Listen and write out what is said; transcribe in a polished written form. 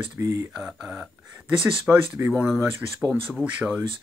To be this is supposed to be one of the most responsible shows.